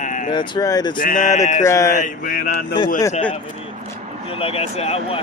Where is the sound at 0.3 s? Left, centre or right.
Centre.